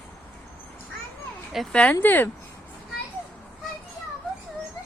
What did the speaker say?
Anne. Efendim? Hadi, hadi ya, bak.